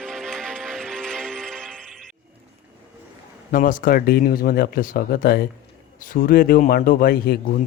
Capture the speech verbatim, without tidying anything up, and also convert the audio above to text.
नमस्कार, डी न्यूजमध्ये आपले स्वागत आहे. सूर्यदेव मांडोभाई हे गोंदिया.